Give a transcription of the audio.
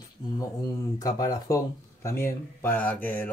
Un caparazón también para que